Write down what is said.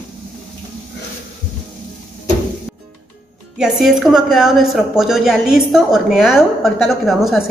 Y así es como ha quedado nuestro pollo ya listo, horneado. Ahorita lo que vamos a hacer